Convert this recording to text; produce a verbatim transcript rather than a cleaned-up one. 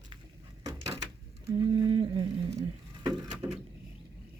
อืมอืมอืมอืม